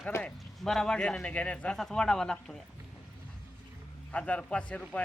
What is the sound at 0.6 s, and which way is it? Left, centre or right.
A man's voice, centre.